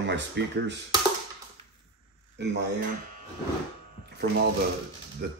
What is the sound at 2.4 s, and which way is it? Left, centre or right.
Speech, right.